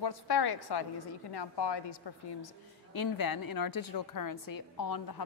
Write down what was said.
What's very exciting is that you can now buy these perfumes in VENN, in our digital currency, on the